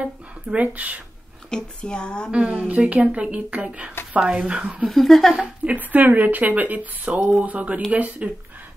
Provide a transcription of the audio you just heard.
Rich. It's yummy. So you can't like eat like 5. It's too rich, guys, but it's so, so good. You guys.